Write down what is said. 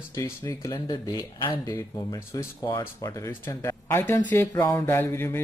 Stationery calendar day and date movement, Swiss quartz, water resistant. Item shape round dial with.